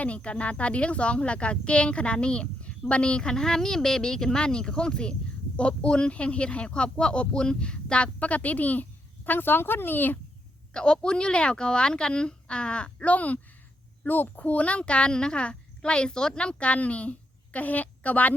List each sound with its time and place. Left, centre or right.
0.0 s a woman's voice: left
10.8 s speech: centre